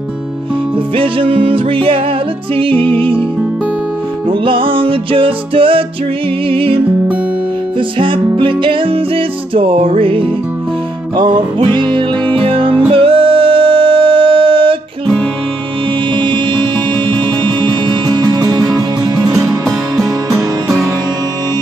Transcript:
The vision's reality, no longer just a dream. This happily ends his story of William McLean.